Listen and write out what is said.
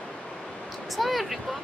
Sabe rico.